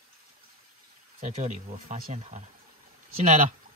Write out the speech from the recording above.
在这里我发现它了，进来了。